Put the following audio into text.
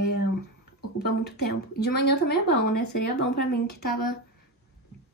Ocupa muito tempo. De manhã também é bom, né? Seria bom pra mim que tava.